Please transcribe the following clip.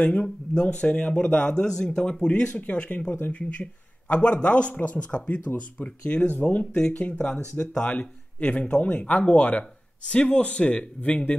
Não serem abordadas, então é por isso que eu acho que é importante a gente aguardar os próximos capítulos, porque eles vão ter que entrar nesse detalhe eventualmente. Agora, se você vender